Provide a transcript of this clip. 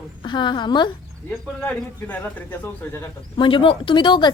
हा हा मग? एक पण गाडी भेटली नाही रात्री त्या संसाराच्या घाटात. म्हणजे मग तुम्ही दोघंच?